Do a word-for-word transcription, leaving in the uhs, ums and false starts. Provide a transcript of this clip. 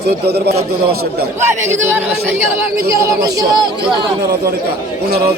চোদ্দ হাজার, চোদ্দ হাজার পাঁচশো টাকা, চোদ্দ পনেরো হাজার টাকা, পনেরো।